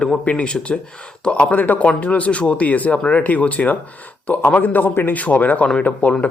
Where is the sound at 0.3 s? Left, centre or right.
Centre.